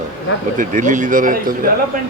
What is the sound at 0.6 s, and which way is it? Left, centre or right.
Speech, right.